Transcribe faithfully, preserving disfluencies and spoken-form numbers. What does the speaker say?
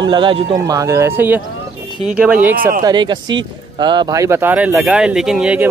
लगा है जो तुम मांग रहे हो, ऐसे ही है। ठीक है भाई, एक सत्तर एक अस्सी भाई बता रहे लगा है, लेकिन ये कि।